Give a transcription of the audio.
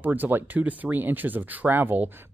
Upwards of like 2 to 3 inches of travel.